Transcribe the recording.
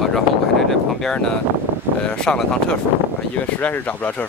然后我还在这旁边呢，上了趟厕所啊，因为实在是找不着厕所。